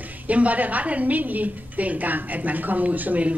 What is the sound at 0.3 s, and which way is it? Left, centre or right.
A woman's voice, right.